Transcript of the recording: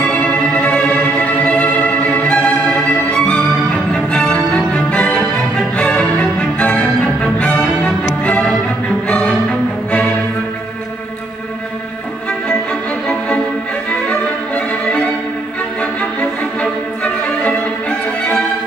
(no speech)